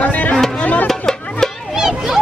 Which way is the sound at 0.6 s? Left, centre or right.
Left.